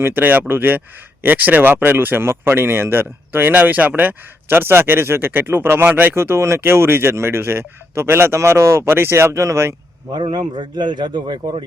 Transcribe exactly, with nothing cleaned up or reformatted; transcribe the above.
મિત્રએ આપણું જે એક્સરે વાપરેલું છે મગફળીની અંદર, તો એના વિશે આપણે ચર્ચા કરીશું કે કેટલું પ્રમાણ રાખ્યું હતું અને કેવું રિઝલ્ટ મળ્યું છે. તો પહેલાં તમારો પરિચય આપજો ને ભાઈ. મારું નામ રજલાલ જાદવભાઈ કોરડી.